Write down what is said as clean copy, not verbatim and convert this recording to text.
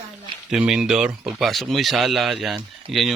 Ito yung main door. Pagpasok mo yung sala, yan. Yan yung